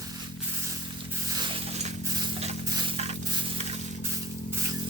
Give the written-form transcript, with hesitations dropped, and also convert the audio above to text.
(no speech)